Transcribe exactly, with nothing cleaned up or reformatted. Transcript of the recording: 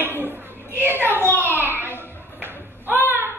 І давай! О,